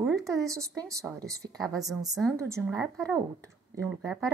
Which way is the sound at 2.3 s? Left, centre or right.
Centre.